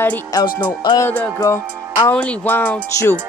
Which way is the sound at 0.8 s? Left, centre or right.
Left.